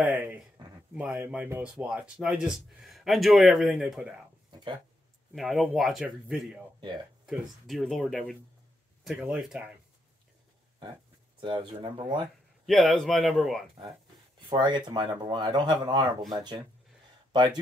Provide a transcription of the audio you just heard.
My most watched. And I enjoy everything they put out. Okay. Now, I don't watch every video. Yeah. Because, dear Lord, that would take a lifetime. All right. So that was your number one? Yeah, that was my number one. All right. Before I get to my number one, I don't have an honorable mention, but I do.